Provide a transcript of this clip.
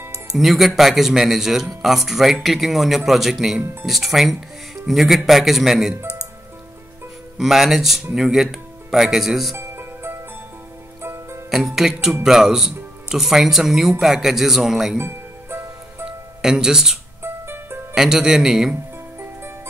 NuGet Package Manager. After right clicking on your project name, just find NuGet Package Manager, manage NuGet packages, and click to browse to find some new packages online and just enter their name.